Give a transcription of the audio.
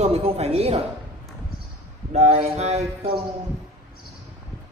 Mình không phải nghĩ rồi. Đời 20.